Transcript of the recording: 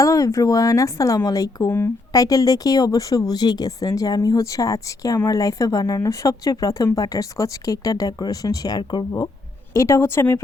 Hello everyone, আসসালামু আলাইকুম। Title দেখেই অবশ্য বুঝেই গেছেন যে আমি হচ্ছে আজকে আমার লাইফে বানানো সবচেয়ে প্রথম বাটারস্কচ কেকটা ডেকোরেশন শেয়ার করব। এটা হচ্ছে আমি